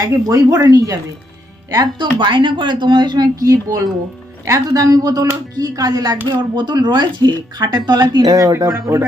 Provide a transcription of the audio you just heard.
আগে বই ভরে নিয়ে যাবে। এত বায়না করে তোমাদের সঙ্গে কি বলবো, এত দামি বোতল ওর কি কাজে লাগবে? ওর বোতল রয়েছে খাটের তলায় তিনটে চারটে।